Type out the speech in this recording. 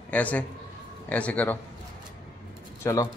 ऐसे ऐसे करो, चलो।